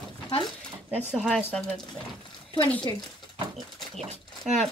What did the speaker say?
Pardon? That's the highest I've ever been. 22. Yes.